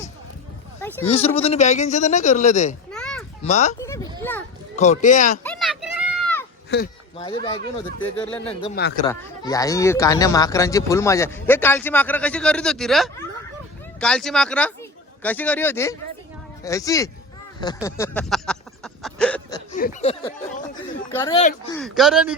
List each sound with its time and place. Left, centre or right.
0.8 s speech: centre
1.0 s speech: centre
2.9 s children playing: centre
3.4 s speech: left
3.8 s a sound: centre
4.8 s speech: left
5.4 s a sound: centre
6.7 s speech: left
7.2 s speech: centre
8.7 s speech: left
9.0 s speech: centre
17.8 s a sound: centre
19.7 s speech: left
21.1 s speech: centre